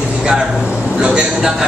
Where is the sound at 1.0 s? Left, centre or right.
Centre.